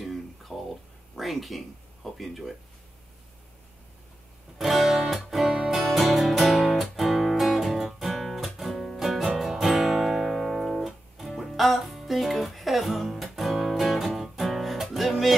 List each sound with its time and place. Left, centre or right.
0.0 s a sound: centre
1.1 s speech: centre
4.6 s music: centre
5.5 s music: centre
5.8 s music: centre
9.4 s guitar: centre